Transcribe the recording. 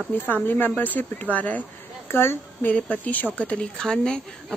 अपनी family member से पिटवा रहा है। कल मेरे पति शौकत अली खान ने।